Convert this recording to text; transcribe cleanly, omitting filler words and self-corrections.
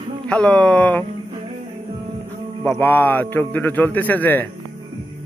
Hello বাবা, চোখ দুটো জ্বলতেছে যে।